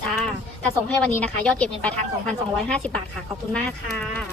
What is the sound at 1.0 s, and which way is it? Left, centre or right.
Speech, centre.